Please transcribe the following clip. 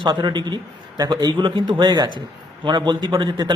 17 degree. দেখো এইগুলো কিন্তু হয়ে গেছে। তোমরা বলতেই পারো যে 43।